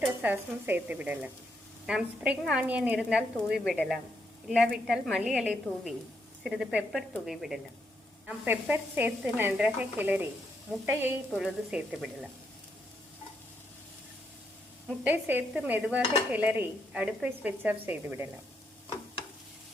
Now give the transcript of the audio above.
சாஸும் சேர்த்து விடலாம். நாம் ஸ்ப்ரிங் ஆனியன் இருந்தால் தூவி விடலாம். இல்லாவிட்டால் மல்லி இலை தூவி சிறிது பெப்பர் தூவி விடலாம். நாம் பெப்பர் சேர்த்து நன்றாக கிளறி முட்டையை இப்பொழுது சேர்த்து விடலாம். முட்டை சேர்த்து மெதுவாக கிளறி அடுப்பை ஸ்விட்ச் ஆஃப் செய்து விடலாம்.